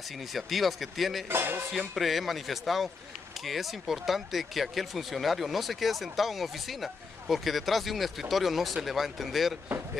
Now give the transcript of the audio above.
Las iniciativas que tiene, yo siempre he manifestado que es importante que aquel funcionario no se quede sentado en oficina, porque detrás de un escritorio no se le va a entender.